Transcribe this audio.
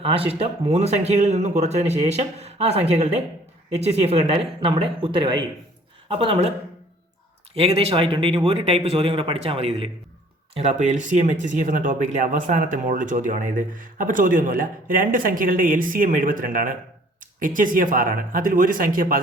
ആ ശിഷ്ടം മൂന്ന് സംഖ്യകളിൽ നിന്നും കുറച്ചതിന് ശേഷം ആ സംഖ്യകളുടെ HCF കണ്ടാൽ നമ്മുടെ ഉത്തരവായി. അപ്പോൾ നമ്മൾ ഏകദേശം ആയിട്ടുണ്ട്. ഇനി ഒരു ടൈപ്പ് ചോദ്യം കൂടെ പഠിച്ചാൽ മതി ഇതിൽ. അപ്പോൾ LCM HCF എന്ന ടോപ്പിക്കിലെ അവസാനത്തെ മോഡൽ ചോദ്യമാണ് ഇത്. അപ്പോൾ ചോദ്യമൊന്നുമല്ല, രണ്ട് സംഖ്യകളുടെ LCM 72 ആണ്, HCF 6 ആണ്. അതിൽ ഒരു സംഖ്യ